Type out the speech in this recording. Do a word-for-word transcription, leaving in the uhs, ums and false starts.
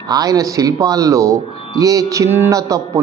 ఆయన శిల్పాల్లో ఏ చిన్న తప్పు.